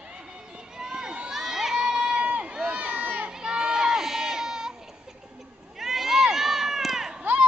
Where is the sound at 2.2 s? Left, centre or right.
Right.